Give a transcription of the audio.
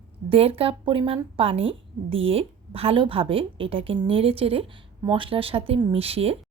1.5 cup পরিমাণ পানি দিয়ে ভালোভাবে এটাকে নেড়ে চেড়ে মশলার সাথে মিশিয়ে।